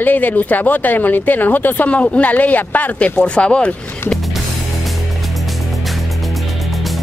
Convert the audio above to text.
Ley de lustrabota de Molintero, nosotros somos una ley aparte, por favor.